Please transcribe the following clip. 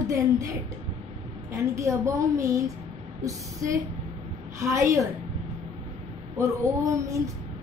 Than that, यानी कि above means उससे हायर और ओवर मीन्स।